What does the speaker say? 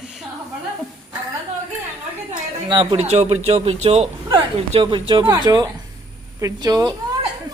എന്നാ പിടിച്ചോ പിടിച്ചോ പിടിച്ചോ പിടിച്ചോ പിടിച്ചോ പിടിച്ചോ പിടിച്ചോ.